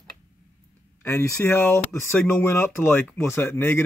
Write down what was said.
And you see how the signal went up to like, what's that,